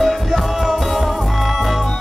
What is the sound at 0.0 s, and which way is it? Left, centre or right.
Music, centre.